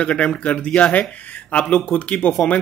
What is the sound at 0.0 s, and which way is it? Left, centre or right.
A man's voice, left.